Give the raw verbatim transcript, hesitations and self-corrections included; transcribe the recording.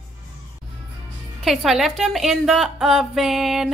Okay, so I left them in the oven.